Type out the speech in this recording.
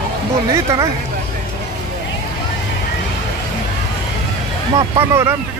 Bonita, né? Uma panorâmica.